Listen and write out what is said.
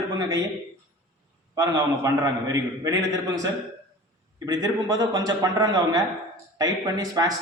திருப்புங்க கையை. பாருங்க, அவங்க பண்ணுறாங்க. Very good. வெளியில் திருப்புங்க சார். இப்படி திருப்பும்போது கொஞ்சம் பண்ணுறாங்க அவங்க. டைட் பண்ணி ஸ்பாஸ்.